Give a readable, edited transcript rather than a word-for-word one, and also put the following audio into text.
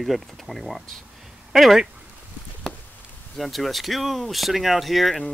Good for 20 watts. Anyway, Zen2 SQ sitting out here in